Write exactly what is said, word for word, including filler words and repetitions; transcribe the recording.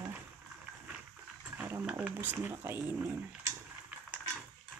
Para maubos nila kainin.